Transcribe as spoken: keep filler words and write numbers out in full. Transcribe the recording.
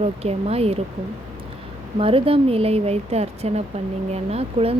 ஆரோக்கியமாக இருக்கும். மருதம் இலை வைத்து அர்ச்சனை பண்ணிங்கன்னா குழந்தை.